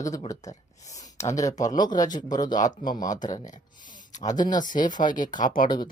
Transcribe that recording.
ತೆಗೆದು ಬಿಡ್ತಾರೆ. ಅಂದರೆ ಪರಲೋಕ ರಾಜ್ಯಕ್ಕೆ ಬರೋದು ಆತ್ಮ ಮಾತ್ರನೇ. ಅದನ್ನು ಸೇಫಾಗಿ ಕಾಪಾಡೋದು.